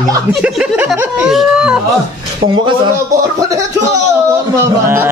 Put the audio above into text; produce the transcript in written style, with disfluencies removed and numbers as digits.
Pangwakas ah. Forma na ito.